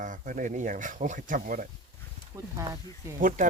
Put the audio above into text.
เพิ่นเอิ้นอีหยังล่ะผมก็จำบ่ได้ พุทธาภิเษก พุทธ